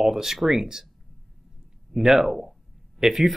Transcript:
All the screens? No. If you